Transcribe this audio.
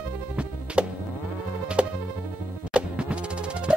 (no speech)